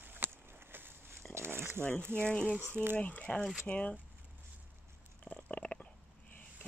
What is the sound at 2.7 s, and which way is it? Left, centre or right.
Speech, right.